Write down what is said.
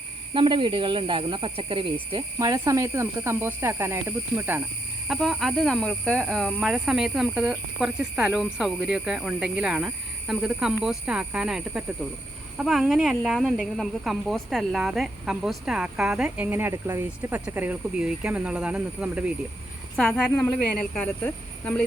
നമ്മുടെ വീടുകളിൽ ഉണ്ടാകുന്ന പച്ചക്കറി വേസ്റ്റ് മഴ സമയത്ത് നമുക്ക് കമ്പോസ്റ്റ് ആക്കാനായിട്ട് ബുദ്ധിമുട്ടാണ്. അപ്പോൾ അത് നമ്മൾക്ക് മഴ സമയത്ത് നമുക്കത് കുറച്ച് സ്ഥലവും സൗകര്യമൊക്കെ ഉണ്ടെങ്കിലാണ് നമുക്കത് കമ്പോസ്റ്റ് ആക്കാനായിട്ട് പറ്റത്തുള്ളൂ. അപ്പോൾ അങ്ങനെയല്ലാന്നുണ്ടെങ്കിൽ നമുക്ക് കമ്പോസ്റ്റ് ആക്കാതെ എങ്ങനെ അടുക്കള വേസ്റ്റ് പച്ചക്കറികൾക്ക് ഉപയോഗിക്കാം എന്നുള്ളതാണ് ഇന്നത്തെ നമ്മുടെ വീഡിയോ. സാധാരണ നമ്മൾ വേനൽക്കാലത്ത് നമ്മൾ